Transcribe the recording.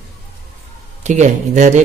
ठीक है, इधर।